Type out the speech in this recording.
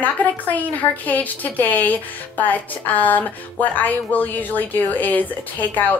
I'm not gonna clean her cage today, but what I will usually do is take out